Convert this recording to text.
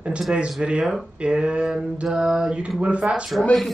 in today's video, and you can win a FatStraps. We'll make it